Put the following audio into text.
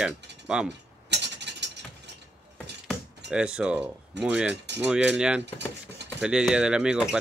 Vamos. Eso, muy bien, Lian. Feliz Día del Amigo para